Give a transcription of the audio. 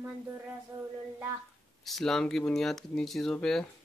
रसूलुल्लाह। इस्लाम की बुनियाद कितनी चीज़ों पे है?